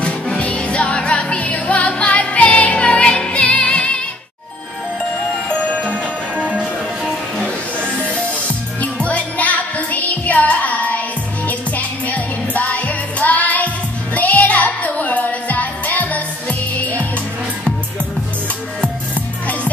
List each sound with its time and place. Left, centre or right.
0.0 s music: left
5.7 s music: left
8.1 s music: left